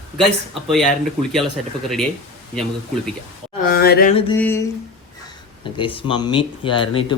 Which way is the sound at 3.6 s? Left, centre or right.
Left.